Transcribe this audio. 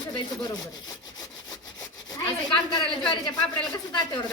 द्यायचं बरोबर आहे. असं काम करायला ज्वारीच्या पापड्याला कसं जात्यावर.